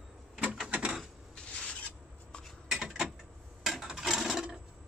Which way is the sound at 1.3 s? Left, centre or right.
Left.